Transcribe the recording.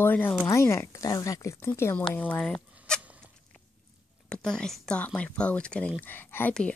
Wearing a liner, because I was actually thinking of wearing a liner. But then I thought my phone was getting heavier.